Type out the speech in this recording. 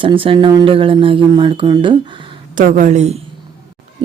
ಸಣ್ಣ ಸಣ್ಣ ಉಂಡೆಗಳನ್ನಾಗಿ ಮಾಡಿಕೊಂಡು ತಗೊಳ್ಳಿ.